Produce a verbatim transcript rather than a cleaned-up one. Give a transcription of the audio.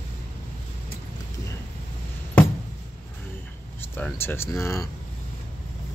Starting test now.